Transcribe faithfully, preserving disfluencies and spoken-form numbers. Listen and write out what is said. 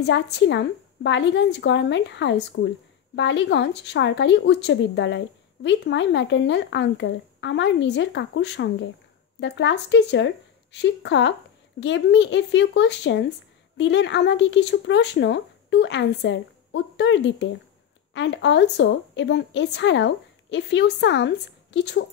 যাচ্ছিলাম Ballygunge government high school, Ballygunge সরকারি উচ্চ বিদ্যালয়, with my maternal uncle, আমার নিজের কাকুর সঙ্গে। The class teacher, শিক্ষক, gave me a few questions, দিলেন আমাকে কিছু প্রশ্ন, টু অ্যান্সার, উত্তর দিতে, অ্যান্ড অলসো, এবং এছাড়াও, এ ফিউ সামস, কিছু।